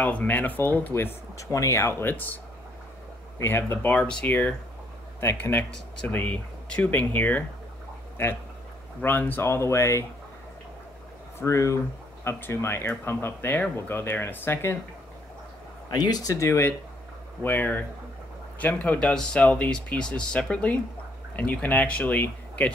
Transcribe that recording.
Valve manifold with 20 outlets. We have the barbs here that connect to the tubing here that runs all the way through up to my air pump up there. We'll go there in a second. I used to do it where Jehmco does sell these pieces separately, and you can actually get